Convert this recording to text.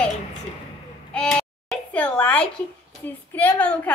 Gente, deixe seu like, se inscreva no canal.